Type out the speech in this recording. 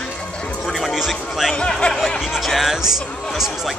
Recording my music and playing like BB Jazz festivals like.